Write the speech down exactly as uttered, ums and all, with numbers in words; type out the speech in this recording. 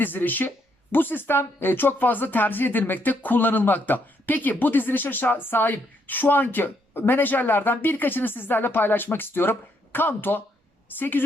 Dizilişi. Bu sistem e, çok fazla tercih edilmekte, kullanılmakta. Peki bu dizilişe sahip şu anki menajerlerden birkaçını sizlerle paylaşmak istiyorum. Kanto sekiz.